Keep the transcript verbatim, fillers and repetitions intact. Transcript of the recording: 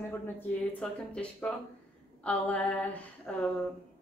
Mi hodnotí celkem těžko, ale uh,